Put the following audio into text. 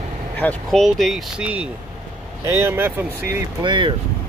Has cold AC, AM, FM, CD player.